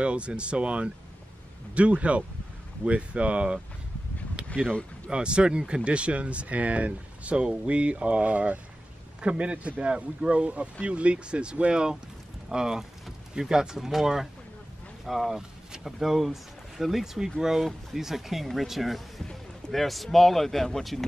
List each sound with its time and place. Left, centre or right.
0.0 s speech: right
4.6 s speech: left
5.1 s speech: centre